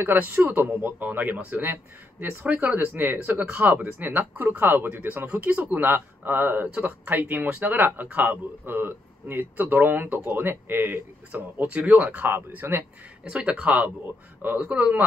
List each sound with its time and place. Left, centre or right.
0.2 s a man's voice: right
11.5 s a man's voice: centre
13.2 s a man's voice: centre